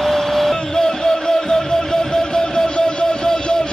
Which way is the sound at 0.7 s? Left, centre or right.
Left.